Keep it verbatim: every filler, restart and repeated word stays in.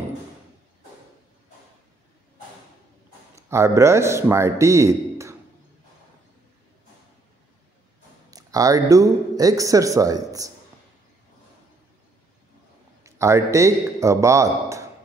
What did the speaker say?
I brush my teeth. I do exercise. I take a bath.